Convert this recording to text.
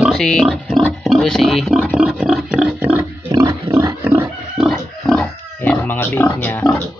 Usi, Usi. Ayan ang mga biik niya.